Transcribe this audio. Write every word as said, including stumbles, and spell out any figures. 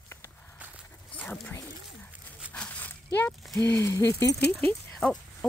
So pretty. Yep. Oh, oh.